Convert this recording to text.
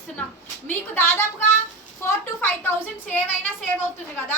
మీకు దాదాపుగా 4,000 to 5,000 save అయినా సేవ్ అవుతుంది కదా.